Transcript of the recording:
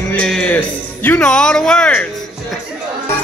You know all the words.